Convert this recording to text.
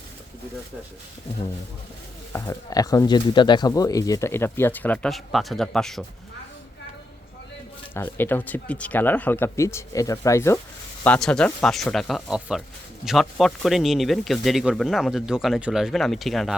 আর এখন যে দুইটা দেখাবো, এই যে এটা, এটা পেঁয়াজ কালারটা 5500। আর এটা হচ্ছে পিচ কালার, হালকা পিচ, এটার প্রাইসও 5500 টাকা অফার। ঝটপট করে নিয়ে নেবেন, কেউ দেরি করবেন না, আমাদের দোকানে চলে আসবেন। আমি ঠিকানাটা।